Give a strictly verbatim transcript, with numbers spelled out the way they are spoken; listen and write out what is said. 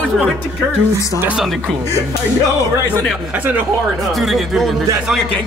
Always wanted to curse. Dude, stop. That sounded cool. I know, right? I sounded, I sounded hard, huh? Do it again, do it again. Do it again. That sounded like a